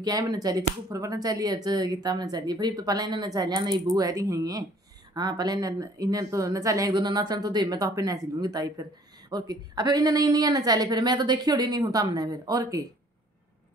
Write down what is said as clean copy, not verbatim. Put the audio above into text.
क्या में नचा ली, फूफर पर नचा लिया, गीता में नचा लिया, फिर तो पहले इन्हें नचा लिया, नहीं बहू है रही है ये। हाँ, पहले इन्हें तो नचा लिया, एक दोनों नाचण तो दे, मैं तो आपे नाच लूंगी ताई फिर। और के, अब इन्हें नहीं नचा ले, फिर मैं तो देखी ओड़ी नहीं हूँ तमने फिर, और के।